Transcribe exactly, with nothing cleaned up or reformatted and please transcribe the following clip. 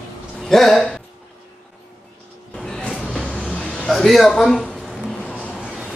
क्या है, अभी अपन।